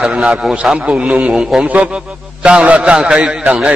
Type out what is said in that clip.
သရၼႃႇၵုင်ႇသၢမ်ပုင်ႇ ၼုင်ႈႁုင်ဢူမ်သူပ်း ၸၢင်ႈလွတ်ႈၸၢင်ႈၶႆႈ ၸင်ႇၼႆ